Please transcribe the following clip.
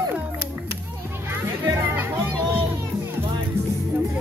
And then our humble but